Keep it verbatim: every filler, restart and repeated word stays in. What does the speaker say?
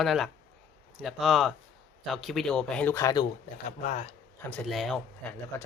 หน้าหลัก แล้วก็จะเอาคลิปวิดีโอไปให้ลูกค้าดูนะครับว่าทำเสร็จแล้วอ่าแล้วก็จะ